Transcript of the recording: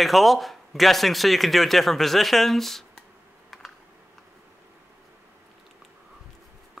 Hole, guessing so you can do it different positions.